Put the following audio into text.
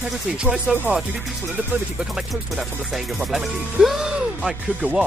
Integrity. Try so hard to be peaceful and diplomatic, but come back toast without Tumblr saying you're problematic. I could go on.